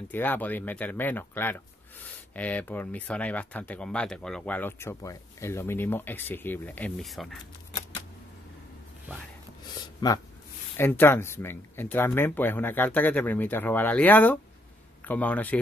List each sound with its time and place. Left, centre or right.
0.1 s speech: centre
10.0 s speech: centre